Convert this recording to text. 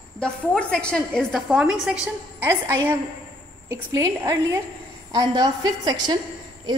The fourth section is the forming section, as I have explained earlier, and the fifth section is